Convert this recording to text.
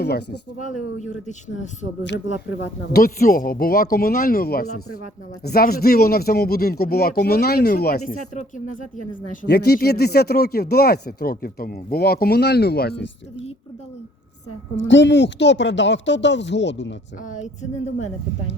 Власністю. Купували у юридичної особи, вже була приватна власність. До цього була комунальною власністю. Була приватна власність. Завжди вона в цьому будинку була комунальною Якщо власністю. 50 років назад, я не знаю, що вона Які ще не 50 років? 20 років тому була комунальною власністю. Була. То її продали. Все, комунальне. Кому, хто продав, а хто дав згоду на це? А, і це не до мене питання.